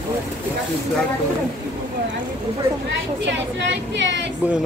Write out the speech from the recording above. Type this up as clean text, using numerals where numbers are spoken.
What is that, boy? Right here, right here. Going.